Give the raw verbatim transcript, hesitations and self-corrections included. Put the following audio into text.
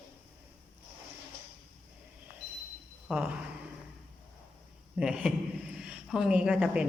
ก็ เหนื่อย ห้องนี้ก็จะเป็น